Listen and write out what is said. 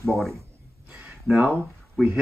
Body. Now we